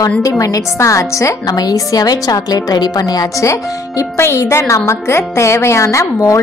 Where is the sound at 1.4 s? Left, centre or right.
Left.